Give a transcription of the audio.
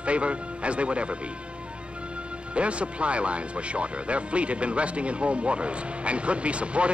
Favor as they would ever be. Their supply lines were shorter, their fleet had been resting in home waters and could be supported.